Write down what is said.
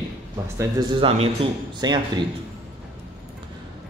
Bastante deslizamento sem atrito.